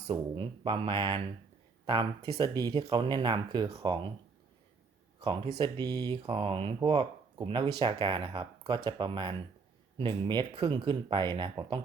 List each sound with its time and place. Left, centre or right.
0.1 s speech: right
2.4 s speech: centre
5.2 s speech: centre